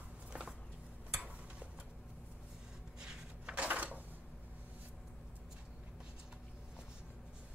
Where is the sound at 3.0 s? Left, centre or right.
Centre.